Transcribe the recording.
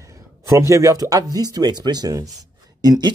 From here, we have to add these two expressions. In each